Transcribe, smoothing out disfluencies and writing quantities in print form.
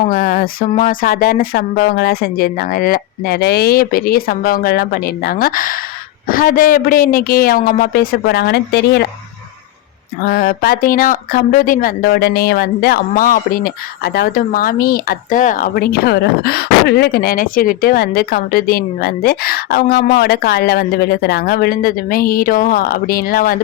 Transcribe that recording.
அவங்க சும்மா சாதாரண சம்பவங்களாக செஞ்சுருந்தாங்க இல்லை, நிறைய பெரிய சம்பவங்கள்லாம் பண்ணியிருந்தாங்க. அதை எப்படி இன்னைக்கு அவங்க அம்மா பேச போகிறாங்கன்னு தெரியலை. பார்த்தீங்கன்னா கம்ருதீன் வந்த உடனே வந்து அம்மா அப்படின்னு, அதாவது மாமி அத்தை அப்படிங்கிற ஒரு உள்ளுக்கு நினச்சிக்கிட்டு வந்து கம்ருதீன் வந்து அவங்க அம்மாவோட காலில் வந்து விழுகிறாங்க. விழுந்ததுமே ஹீரோ அப்படின்லாம் வந்து.